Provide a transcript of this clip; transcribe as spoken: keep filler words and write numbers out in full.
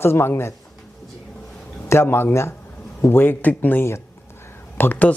मागण्या आहेत, त्या मागण्या वैयक्तिक नाही आहेत. फक्त.